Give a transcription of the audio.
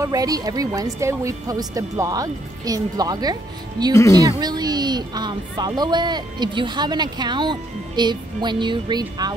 Already every Wednesday we post a blog in Blogger. You can't really follow it if you have an account. If when you read